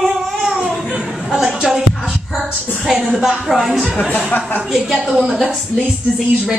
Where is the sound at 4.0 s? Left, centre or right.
Left.